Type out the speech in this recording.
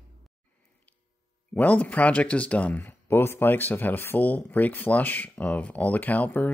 Well, the project is done. Both bikes have had a full brake flush of all the calipers.